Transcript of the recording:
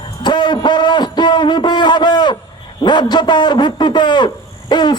যে পররাষ্ট্রীয় নীতি হবে ন্যায্যতার ভিত্তিতে।